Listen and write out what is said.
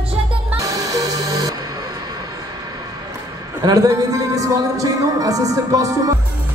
അടുത്ത വേദിയിലേക്ക് സ്വാഗതം ചെയ്യുന്നു അസിസ്റ്റന്റ് കോസ്റ്റ്യൂമർ.